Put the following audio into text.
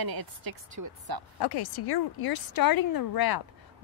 And it sticks to itself. Okay, so you're starting the wrap.